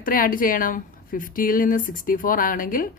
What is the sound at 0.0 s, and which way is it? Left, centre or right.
Speech, left.